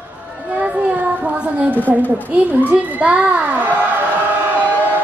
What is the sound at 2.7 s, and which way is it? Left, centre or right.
A woman's voice, right.